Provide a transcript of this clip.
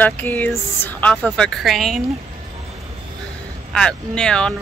Duckies off of a crane at noon.